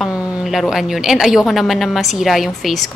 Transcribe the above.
Pang laruan yun. And ayoko naman na masira yung face ko.